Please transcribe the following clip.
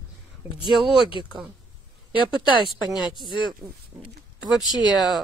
Где логика? Я пытаюсь понять вообще.